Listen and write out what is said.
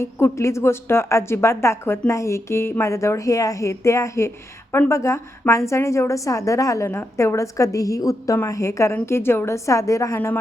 कुठलीच गोष्ट अजिबात दाखवत नाही की माझ्याजवळ हे आहे, ते आहे. पण बघा, माणसाने जेवढं साधं राहिलं ना तेवढंच कधीही उत्तम आहे, कारण की जेवढं साधे राहणं.